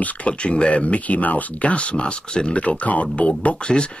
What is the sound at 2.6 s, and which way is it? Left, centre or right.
Speech, left.